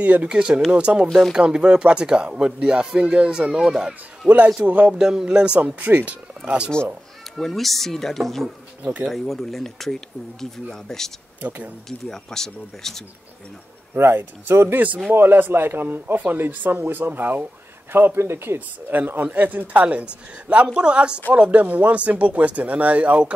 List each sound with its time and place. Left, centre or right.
0.0 s a man's voice: right
0.3 s speech: centre
4.6 s a man's voice: right
4.9 s speech: centre
5.8 s speech: right
6.0 s speech: right
7.3 s speech: centre
11.4 s a man's voice: right
12.1 s speech: centre
13.9 s a man's voice: right
18.9 s a man's voice: right